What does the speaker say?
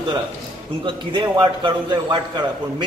करा, तुमकां कितेंय वाट काडूंक जाय वाट काडा, पूण.